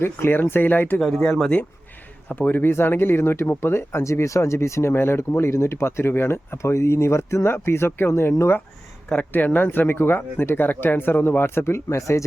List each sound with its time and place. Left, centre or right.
0.0 s speech: left
0.9 s speech: centre; by 12.2 s left